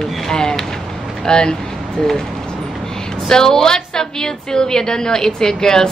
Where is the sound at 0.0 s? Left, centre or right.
Left.